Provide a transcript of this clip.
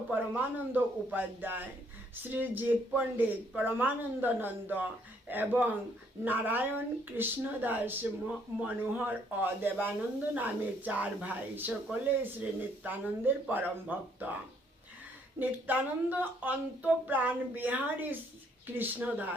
পরমানন্দ উপাধ্যায়, শ্রী জীব পণ্ডিত পরমানন্দ নন্দ এবং নারায়ণ কৃষ্ণদাস মনোহর ও দেবানন্দ নামে চার ভাই, সকলেই শ্রী নিত্যানন্দের পরম ভক্ত। নিত্যানন্দ অন্তপ্রাণ বিহারী কৃষ্ণদাস।